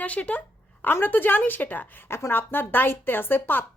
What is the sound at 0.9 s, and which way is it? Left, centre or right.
A woman's voice, left.